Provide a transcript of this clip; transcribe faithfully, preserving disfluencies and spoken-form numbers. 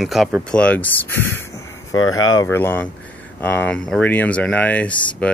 Copper plugs for however long. Um, iridiums are nice, but